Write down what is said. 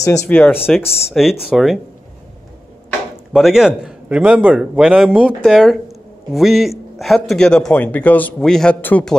Since we are 6, 8, sorry. But again, remember, when I moved there, we had to get a point because we had two players.